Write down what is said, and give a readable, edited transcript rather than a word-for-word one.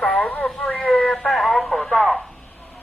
早日治愈，戴好口罩。